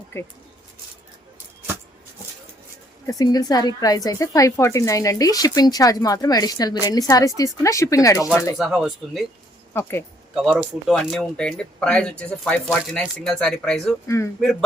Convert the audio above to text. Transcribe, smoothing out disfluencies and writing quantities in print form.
Okay, ఇంకా single sari price అయితే 549 అండి. షిప్పింగ్ ఛార్జ్ మాత్రం అడిషనల్. మీరు ఎన్ని శారీస్ తీసుకున్నా shipping additional. Cover సహా వస్తుంది. కవర్, ఫోటో అన్ని ఉంటాయండి. ప్రైస్ వచ్చేసి 549 single sari price. మీరు.